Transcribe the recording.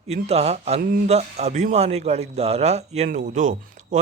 ಇಂತಹ ಅಂಧ ಅಭಿಮಾನಿಗಳಿದ್ದಾರಾ ಎನ್ನುವುದು.